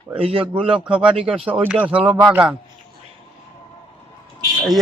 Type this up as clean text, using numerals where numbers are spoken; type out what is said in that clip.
এই যে গোলাপ খাবারি করছে, ওইটা হলো বাগান। এই।